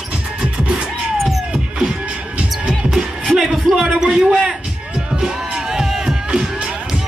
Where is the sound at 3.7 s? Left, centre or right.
Centre.